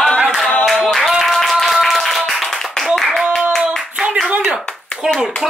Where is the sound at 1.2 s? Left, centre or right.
Centre.